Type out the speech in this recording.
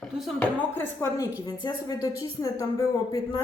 Tu są te mokre składniki, więc ja sobie docisnę, tam było 15.